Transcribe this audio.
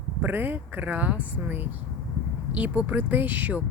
Прекрасний. І попри те, що